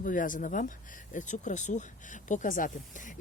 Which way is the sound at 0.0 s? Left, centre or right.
Left.